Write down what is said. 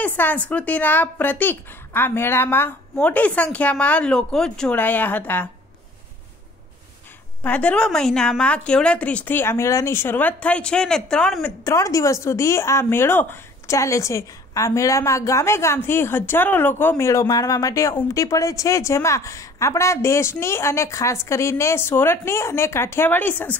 સંસ્કૃતિના પ્રતીક આ મેળામાં મોટી સંખ્યામાં લોકો જોડાયા હતા. ભાદરવા મહિનામાં કેવડા ત્રીજથી આ મેળાની શરૂઆત થાય છે અને 3 દિવસ સુધી આ મેળો ચાલે છે. આ મેળામાં ગામે ગામથી હજારો લોકો મેળો માણવા માટે ઉમટી પડે છે, જેમાં આપણા દેશની અને ખાસ કરીને સોરઠની અને કાઠિયાવાડી સંસ્કૃતિ.